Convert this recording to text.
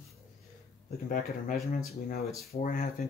Looking back at our measurements, we know it's 4.5 inches.